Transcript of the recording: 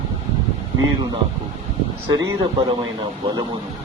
మీరు నాకు శరీరపరమైన బలమును.